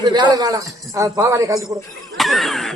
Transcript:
வேலை வேணாம். பாவாடை கழட்டி கொடு.